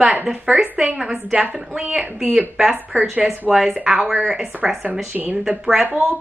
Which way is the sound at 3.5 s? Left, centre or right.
Centre.